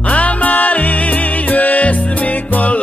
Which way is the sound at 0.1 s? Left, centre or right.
Left.